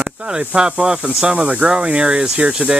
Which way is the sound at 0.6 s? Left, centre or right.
Centre.